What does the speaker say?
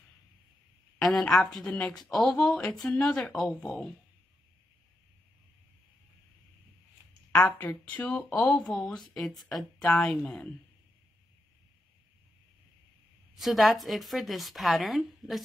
And then after the next oval, it's another oval. After two ovals, it's a diamond. So that's it for this pattern. Let's